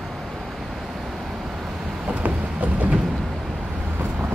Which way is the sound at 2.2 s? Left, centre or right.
Right.